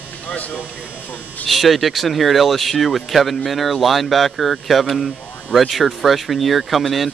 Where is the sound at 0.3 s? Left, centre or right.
Left.